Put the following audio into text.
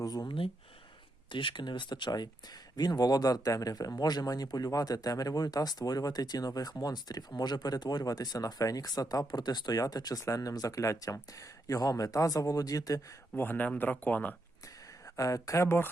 Розумний. Трішки не вистачає. Він володар темряви, може маніпулювати темрявою та створювати тінових монстрів, може перетворюватися на Фенікса та протистояти численним закляттям. Його мета — заволодіти вогнем дракона. Кеборг.